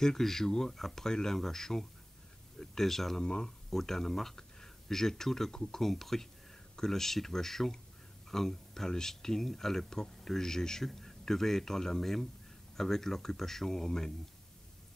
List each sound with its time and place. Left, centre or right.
0.0 s speech: centre